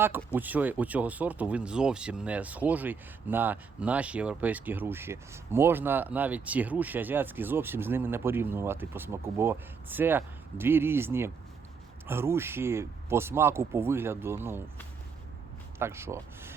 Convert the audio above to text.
У цього сорту він зовсім не схожий на наші європейські груші. Можна навіть ці груші азіатські зовсім з ними не порівнювати по смаку, бо це дві різні груші по смаку, по вигляду. Ну, так що.